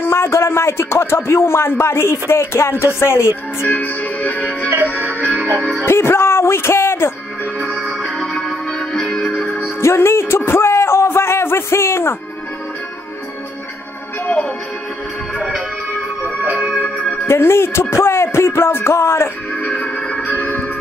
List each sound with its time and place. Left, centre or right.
0.0 s a man's voice: left
3.7 s music: left
5.9 s a man's voice: left
7.6 s music: centre
8.2 s music: centre
9.8 s speech: left
16.4 s music: right
16.8 s music: left
17.3 s a man's voice: left
19.8 s music: left
20.2 s organ: left